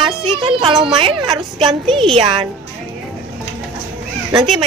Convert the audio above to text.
Sih kan kalau main harus gantian. Nanti.